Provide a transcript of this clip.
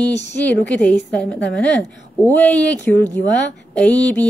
C 이렇게 돼 있다면은 OA의 기울기와 AB.